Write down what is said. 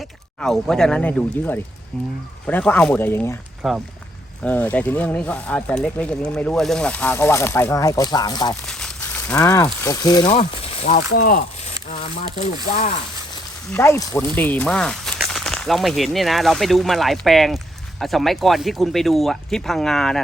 เอาเพราะฉะนั้นเนี่ยดูเยื่อดิ อืม เพราะฉะนั้นก็เอาหมดอะอย่างเงี้ย ครับ เออแต่ทีนี้อย่างนี้ก็อาจจะเล็กๆอย่างนี้ไม่รู้ว่าเรื่องราคาก็ว่ากันไปก็ให้เขาสางไปโอเคเนาะเราก็มาสรุปว่าได้ผลดีมาก เรามาเห็นเนี่ยนะ เราไปดูมาหลายแปลงสมัยก่อนที่คุณไปดูอะที่พังงานะ